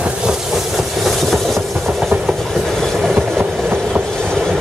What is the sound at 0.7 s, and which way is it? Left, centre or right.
Train, centre.